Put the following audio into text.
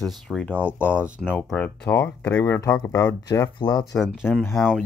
This is Street Outlaws No Prep Talk. Today we're going to talk about Jeff Lutz and Jim Howe.